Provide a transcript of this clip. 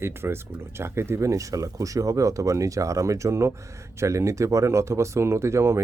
এই ড্রেসগুলো। যাকে দিবেন ইনশাল্লাহ খুশি হবে, অথবা নিজে আরামের জন্য চাইলে নিতে পারেন, অথবা সুন্নতি জামা।